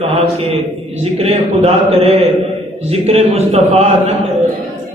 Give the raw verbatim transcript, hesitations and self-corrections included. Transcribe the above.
कहा कि ज़िक्र खुदा करे, ज़िक्र मुस्तफ़ा न करे।